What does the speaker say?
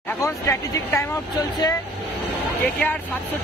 এখন strategic time out চলছে। KKR 67।